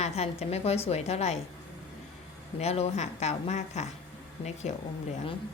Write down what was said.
ท่านจะไม่ค่อยสวยเท่าไหร่ เนื้อโลหะเก่ามากค่ะ เนื้อเขียวอมเหลือง